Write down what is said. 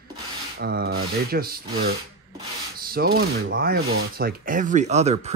They just were so unreliable. It's like every other